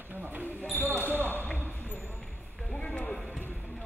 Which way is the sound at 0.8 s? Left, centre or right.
Right.